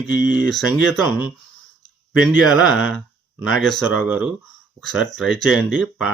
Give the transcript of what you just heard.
ఈ సంగీతం పెండ్యాల నాగేశ్వరరావు గారు. ఒకసారి ట్రై చేయండి.